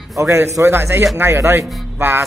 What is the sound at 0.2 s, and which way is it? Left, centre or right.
Speech, right.